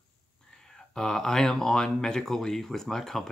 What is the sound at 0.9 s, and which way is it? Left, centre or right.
Speech, centre.